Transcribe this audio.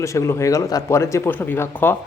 সেগুলো হয়ে গেল। তারপরের যে প্রশ্ন বিভাগ খ।